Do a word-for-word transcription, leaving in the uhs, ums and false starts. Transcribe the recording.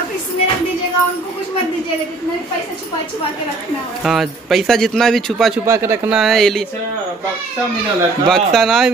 इसमें रख दीजिएगा, उनको कुछ मत दीजिएगा, जितना भी पैसा छुपा छुपा के रखना हो। हाँ, पैसा जितना भी छुपा छुपा के रखना है। एली अच्छा, बक्सा मिलल है। बक्सा ना।